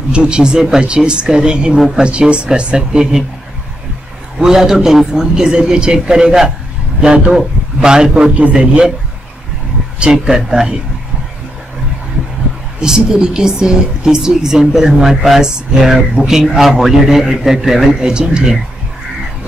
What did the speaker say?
जो चीज़ें परचेस कर रहे हैं वो परचेस कर सकते हैं। वो या तो टेलीफोन के ज़रिए चेक करेगा या तो बार कोड के ज़रिए चेक करता है। इसी तरीके से तीसरी एग्जांपल हमारे पास booking a holiday at the travel agent है।